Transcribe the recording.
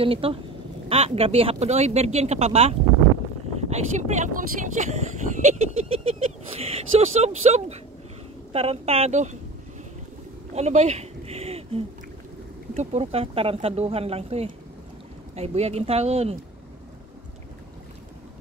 Nito. Ah, grabe hapon oy, virgin ka pa ba? Ay, siyempre ang konsensya. Susub-sub. Tarantado. Ano ba yun? Ito puro katarantaduhan lang to eh. Ay, buyag in taon.